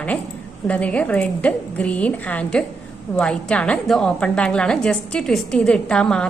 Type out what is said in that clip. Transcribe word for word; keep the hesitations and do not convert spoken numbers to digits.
കൊണ്ടുവന്നിരിക്കുന്നത്. Red, green and white ആണ്. ഇത് ഓപ്പൺ ബാങ്കിളാണ്. ജസ്റ്റ് ട്വിസ്റ്റ് ചെയ്ത് ഇട്ടാൽ മാത്രം.